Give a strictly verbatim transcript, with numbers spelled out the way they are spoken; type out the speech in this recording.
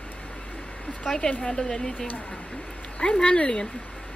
This guy can handle anything. I'm handling it.